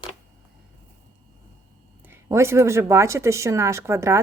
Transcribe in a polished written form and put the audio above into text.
Ось ви вже бачите, що наш квадрат.